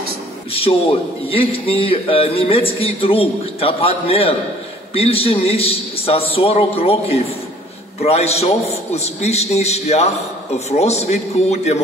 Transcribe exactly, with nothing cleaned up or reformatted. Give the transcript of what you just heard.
Що їхній е, німецький друг та партнер більше ніж за сорок років пройшов успішний шлях в розвитку.